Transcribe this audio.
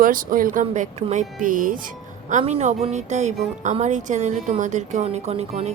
Welcome back to my page. আমি নবনীতা এবং আমার এই চ্যানেলে তোমাদেরকে অনেক অনেক অনেক।